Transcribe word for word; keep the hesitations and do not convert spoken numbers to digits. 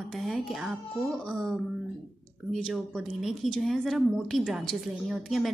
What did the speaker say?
होता है कि आपको ये जो पुदीने की जो है ज़रा मोटी ब्रांचेस लेनी होती हैं।